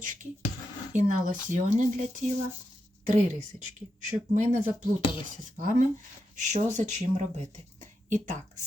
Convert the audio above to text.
І на лосьйоні для тіла три рисочки, щоб ми не заплуталися з вами, що за чим робити. І так,